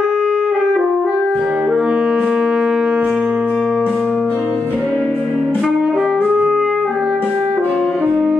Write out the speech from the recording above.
(no speech)